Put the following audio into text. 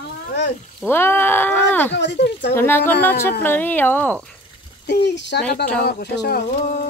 Wow, tụi nó có lót sắp lời đi rồi. Lấy trâu.